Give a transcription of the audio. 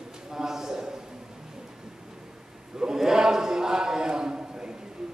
Myself. In reality, I am.